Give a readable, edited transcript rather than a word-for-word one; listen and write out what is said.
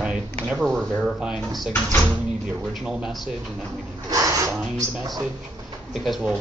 Right? Whenever we're verifying a signature, we need the original message and then we need the signed message, because we'll